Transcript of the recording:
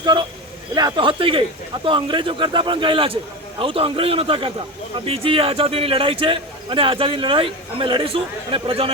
કરો. એટલે આ તો હદ થઈ ગઈ. આ તો અંગ્રેજો કરતા પણ ગયેલા છે. આવું તો અંગ્રેજો નતા કરતા. આ બીજી આઝાદીની લડાઈ છે અને આઝાદીની લડાઈ અમે લડીશું અને પ્રજાને.